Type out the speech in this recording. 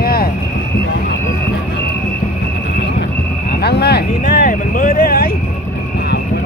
អាហ្នឹងណែ នេះណែមិនមើលទេអី។